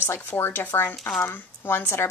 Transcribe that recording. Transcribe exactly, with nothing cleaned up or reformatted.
Like four different um, ones that are